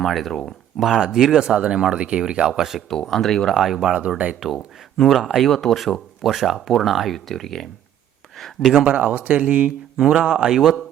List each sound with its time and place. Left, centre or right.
0.0 s speech: centre
2.9 s speech: centre
3.5 s speech: centre
8.8 s speech: right
10.0 s speech: centre